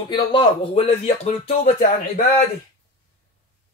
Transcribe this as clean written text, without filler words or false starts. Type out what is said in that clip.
إلى الله وهو الذي يقبل التوبة عن عباده.